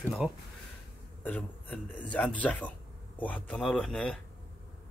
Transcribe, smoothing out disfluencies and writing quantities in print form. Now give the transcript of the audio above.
فين اهو عند الزحف اهو، وحطينا له إحنا إيه.